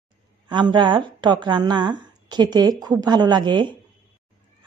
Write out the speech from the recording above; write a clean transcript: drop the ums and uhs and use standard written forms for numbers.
আমড়ার টক রান্না খেতে খুব ভালো লাগে।